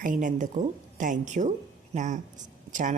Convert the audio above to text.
అయినందుకు thank you. నా channel.